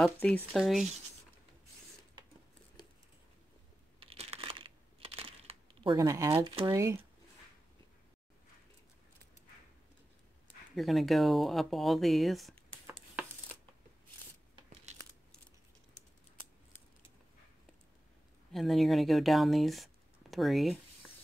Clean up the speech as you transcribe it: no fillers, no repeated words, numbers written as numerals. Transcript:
Up these 3. We're going to add 3. You're going to go up all these. And then you're going to go down these 3.